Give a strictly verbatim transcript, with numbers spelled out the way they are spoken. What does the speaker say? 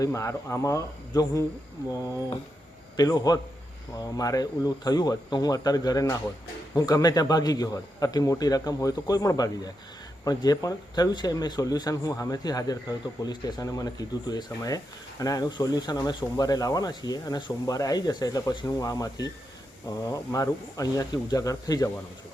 મારો આમાં જો હું અ, પેલો હોત, અ, મારે ઓલું થયું હોત તો હું અત્યારે ઘરે ના હોત, હું ગમે ત્યાં ભાગી ગયો હોત. આટલી મોટી રકમ હોય તો કોઈ પણ ભાગી જાય. પણ જે પણ થયું છે એ મેં સોલ્યુશન, હું સામેથી હાજર થયો તો પોલીસ સ્ટેશને મને કીધું હતું એ સમયે, અને આનું સોલ્યુશન અમે સોમવારે લાવવાના છીએ અને સોમવારે આવી જશે એટલે પછી હું આમાંથી અ, મારું અહીંયાથી ઉજાગર થઈ જવાનો છું.